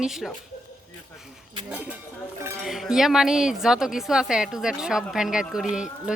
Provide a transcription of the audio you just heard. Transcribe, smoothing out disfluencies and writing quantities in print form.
নিস। ইয়া মানে যত কিছু আছে A to Z সব ভ্যান গাইড করি।